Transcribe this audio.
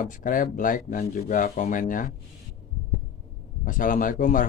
Subscribe, like, dan juga komennya. Wassalamualaikum.